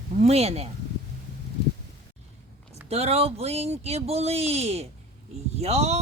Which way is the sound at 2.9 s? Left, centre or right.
Right.